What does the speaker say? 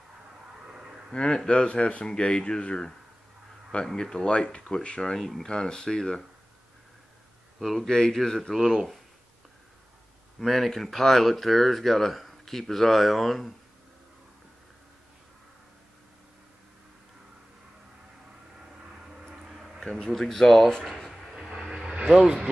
And it does have some gauges, or if I can get the light to quit shining, you can kind of see the little gauges that the little mannequin pilot there's got to keep his eye on. Comes with exhaust. Those